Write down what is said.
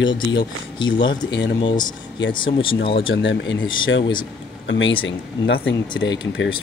Real deal. He loved animals. He had so much knowledge on them, and his show was amazing. Nothing today compares.